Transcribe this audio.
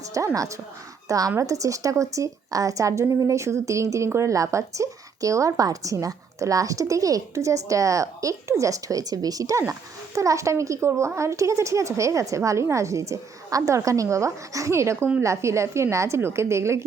নাচো। তো আমরা তো চেষ্টা করছি, চারজনে মিলেই শুধু তিরিং তিরিং করে লাফাচ্ছি, কেউ আর পারছি না। তো লাস্টের দিকে একটু জাস্ট হয়েছে, বেশিটা না। তো লাস্টে আমি কী করবো, আমি ঠিক আছে ঠিক আছে, হয়ে গেছে, ভালোই নাচ হয়েছে, আর দরকার নেই বাবা। এরকম লাফিয়ে লাফিয়ে নাচ লোকে দেখলে।